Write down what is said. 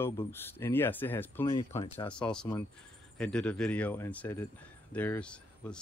Boost. And yes, it has plenty of punch. I saw someone had did a video and said that theirs was